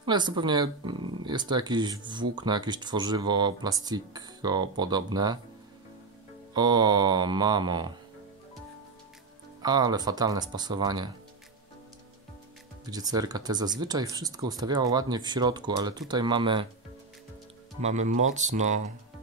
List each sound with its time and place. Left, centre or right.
0.0 s speech: centre
6.5 s speech: centre
9.6 s speech: centre
12.9 s speech: centre
17.7 s speech: right